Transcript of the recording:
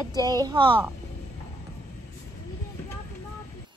Day, huh?